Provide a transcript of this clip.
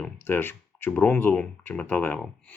теж чи бронзову, чи металеву.